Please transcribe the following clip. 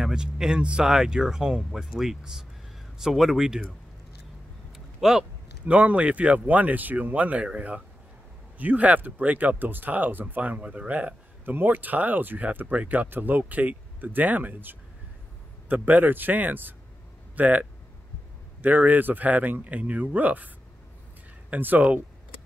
Damage inside your home with leaks. So what do we do? Well, normally if you have one issue in one area, you have to break up those tiles and find where they're at. The more tiles you have to break up to locate the damage, the better chance that there is of having a new roof. And so